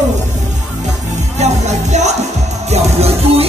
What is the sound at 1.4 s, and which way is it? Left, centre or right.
Music, right.